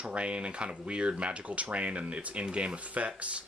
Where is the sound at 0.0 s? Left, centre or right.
Right.